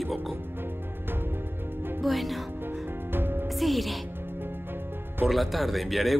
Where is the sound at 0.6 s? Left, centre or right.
Right.